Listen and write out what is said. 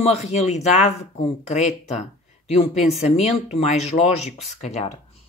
Uma realidade concreta, de um pensamento mais lógico, se calhar.